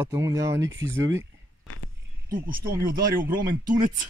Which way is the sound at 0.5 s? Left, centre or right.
Right.